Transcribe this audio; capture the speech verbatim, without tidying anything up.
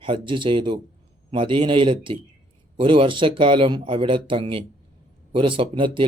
ഹജ്ജ് ചെയ്തു. മദീനയിലെത്തി. ഒരു വർഷക്കാലം അവിടെ തങ്ങി. ഒരു സ്വപ്നത്തിൽ.